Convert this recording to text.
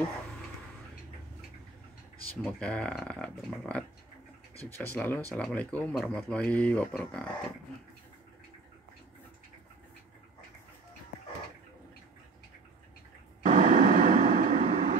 Semoga bermanfaat. Sukses selalu. Assalamualaikum warahmatullahi wabarakatuh.